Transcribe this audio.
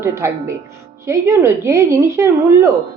থাকবে। সেই জন্য যে জিনিসের মূল্য